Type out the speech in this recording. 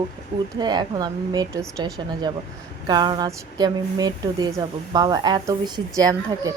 উঠে এখন আমি মেট্রো স্টেশনে যাব, কারণ আজকে আমি মেট্রো দিয়ে যাব। বাবা, এত বেশি জ্যাম থাকে।